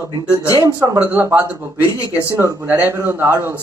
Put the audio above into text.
அப்படின்ட்டு James bond படத்துல பார்த்திருப்போம். பெரிய கெசினோ இருக்கும், நிறைய பேர் வந்து ஆடுவாங்க.